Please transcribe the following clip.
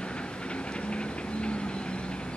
(no speech)